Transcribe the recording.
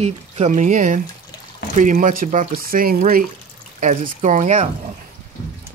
Coming in pretty much about the same rate as it's going out.